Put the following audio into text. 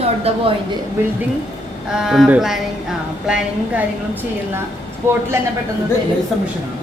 Not the point building. ഉണ്ട്. പ്ലാനിങ്ങും കാര്യങ്ങളും ചെയ്യുന്ന സ്പോട്ടിൽ തന്നെ പെട്ടെന്ന് തരും. ഇത് ലേസർ മെഷീനാണ്.